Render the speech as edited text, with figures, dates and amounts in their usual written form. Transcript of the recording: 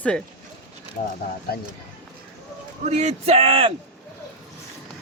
দাঁড়া দাঁড়া, টানিয়ে। উড়িয়ে চ্যাং।